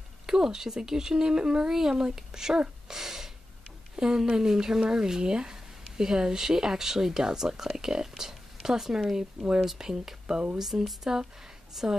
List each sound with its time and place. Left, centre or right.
0.3 s speech: centre
2.9 s a sound: centre
3.9 s speech: centre